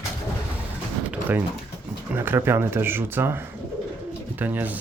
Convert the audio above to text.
Tutaj nakrapiany też rzuca. I ten jest.